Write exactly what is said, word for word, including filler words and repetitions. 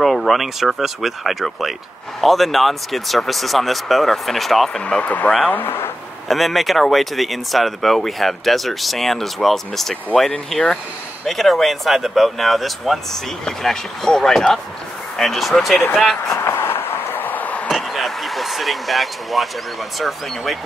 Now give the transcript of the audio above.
Running surface with hydroplate. All the non-skid surfaces on this boat are finished off in mocha brown. And then making our way to the inside of the boat, we have desert sand as well as mystic white in here. Making our way inside the boat now, this one seat you can actually pull right up and just rotate it back. And then you can have people sitting back to watch everyone surfing and wakeboarding.